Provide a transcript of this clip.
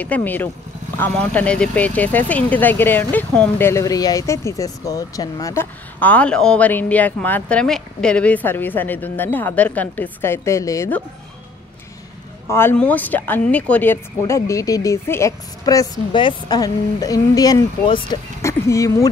అయితే మీరు అమౌంట్ అనేది పే చేసేసి ఇంటి దగ్గరే ఉండి హోమ్ డెలివరీ అయితే తీసేసుకోవచ్చు అనమాట. ఆల్ ఓవర్ ఇండియాకి మాత్రమే డెలివరీ సర్వీస్ అనేది ఉందండి, అదర్ కంట్రీస్కి అయితే లేదు. ఆల్మోస్ట్ అన్ని కొరియర్స్ కూడా DTDC, express bus and Indian post ఈ మూడు.